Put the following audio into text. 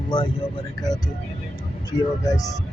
ওয়া বারাকাতুহু। প্রিয় গাইস।